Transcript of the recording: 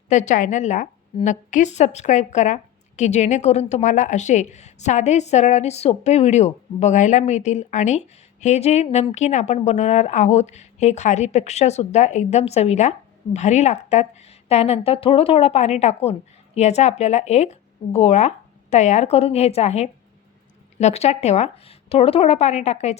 तर चॅनलला नक्कीच सबस्क्राईब करा की जेणेकरून तुम्हाला असे साधे, सरळ आणि सोपे व्हिडिओ बघायला मिळतील. आणि हे जे नमकीन आपण बनवणार आहोत हे खारीपेक्षासुद्धा एकदम चवीला भारी लागतात. त्यानंतर थोडं थोडं पाणी टाकून याचा आपल्याला एक गोळा तयार करून घ्यायचा आहे. लक्षात ठेवा, थोडं थोडं पाणी टाकायचं.